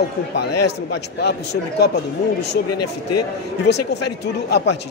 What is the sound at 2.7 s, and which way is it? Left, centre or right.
Speech, left.